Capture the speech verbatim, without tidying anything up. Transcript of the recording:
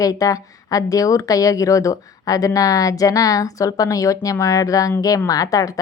ಆಯಿತಾ? ಅದು ದೇವ್ರ ಕೈಯಾಗಿರೋದು. ಅದನ್ನು ಜನ ಸ್ವಲ್ಪನೂ ಯೋಚನೆ ಮಾಡ್ದಂಗೆ ಮಾತಾಡ್ತಾರೆ.